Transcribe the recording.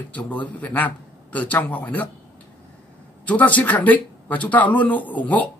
Chống đối với Việt Nam từ trong và ngoài nước. Chúng ta xin khẳng định và chúng ta luôn ủng hộ.